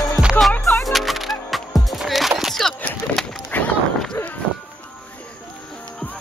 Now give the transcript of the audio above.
Car, car, car. Let's go.